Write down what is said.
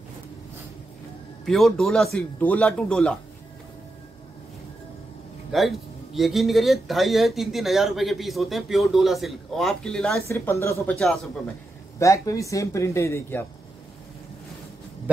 Pure Dola silk, Dola to Dola guide, यकीन करिए 2,500 3-3 हजार रुपए के पीस होते हैं प्योर डोला सिल्क, और आपके लिए लाए सिर्फ 1550 रुपए में। बैक पे भी सेम प्रिंट है, देखिए आप।